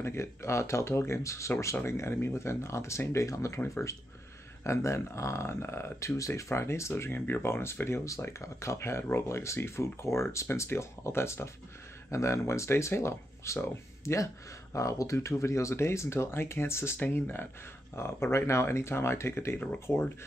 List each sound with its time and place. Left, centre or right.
0.0 s speech: left